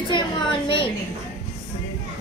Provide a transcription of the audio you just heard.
On me.